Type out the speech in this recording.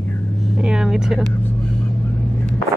Yeah, me too.